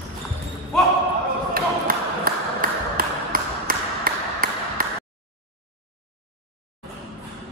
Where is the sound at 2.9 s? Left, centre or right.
Right.